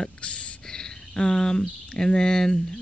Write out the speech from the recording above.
And then